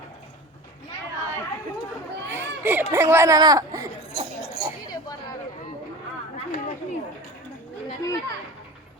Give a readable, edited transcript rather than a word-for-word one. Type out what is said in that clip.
நாங்க வா நானா.